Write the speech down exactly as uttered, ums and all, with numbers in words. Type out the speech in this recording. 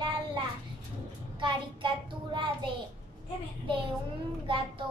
La caricatura de, de un gato.